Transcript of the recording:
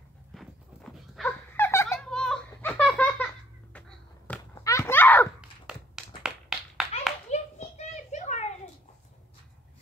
Fumble. No! You keep throwing it too hard.